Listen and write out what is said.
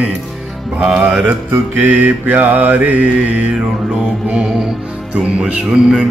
भारत के प्यारे लोगों तुम सुन।